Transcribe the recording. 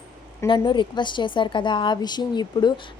నన్ను రిక్వెస్ట్ చేశారు కదా, ఆ విషయం ఇప్పుడు.